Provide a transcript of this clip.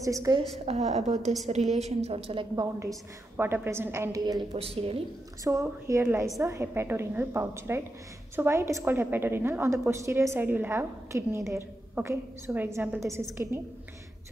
Discuss about this relations also, like boundaries, what are present anteriorly, posteriorly. So here lies the hepatorenal pouch, right? So why it is called hepatorenal? On the posterior side you will have kidney there. Okay, so for example this is kidney. So